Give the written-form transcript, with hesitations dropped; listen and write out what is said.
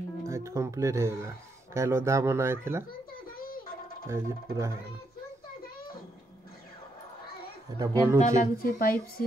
ଆଜ୍ complete ହେଇଗଲା। କାଏଲ୍ ଅଧା ବନା ହେଇଥିଲା, ଆଜି ପୁରା ହେଇଗଲା। ଏଟା ବନୁଛେ। ଲାଗୁଛେ ପାଇପ୍।